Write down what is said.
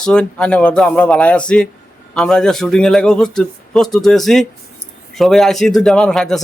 শুন আইনে তো আমরা ভালাই আছি। আমরা যে শুটিং এর লাগে প্রস্তুত হয়েছি, সবাই আইছি, দুইটা মানুষ আইতেছে।